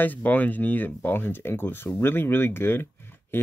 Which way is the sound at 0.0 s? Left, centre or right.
Left.